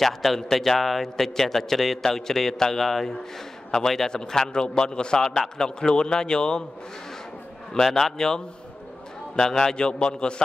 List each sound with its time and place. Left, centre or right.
0.0 s a man's voice: centre
7.7 s a man's voice: centre
9.4 s a man's voice: centre